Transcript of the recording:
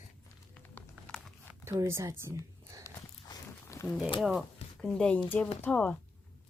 돌사진인데요. 근데 이제부터